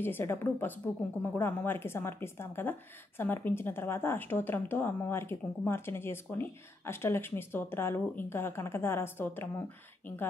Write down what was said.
చేసేటప్పుడు పసుపు కుంకుమ కూడా అమ్మవారికి సమర్పిస్తాం కదా. సమర్పించిన తర్వాత అష్టోత్తరంతో అమ్మవారికి కుంకుమార్చన చేసుకొని అష్టలక్ష్మి స్తోత్రాలు, ఇంకా కనకధార స్తోత్రము, ఇంకా.